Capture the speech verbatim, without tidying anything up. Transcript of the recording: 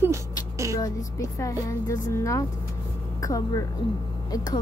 Bro, this big fat hand does not cover, uh, cover.